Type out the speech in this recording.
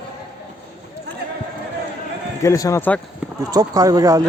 Gelişen atak. Bir top kaybı geldi.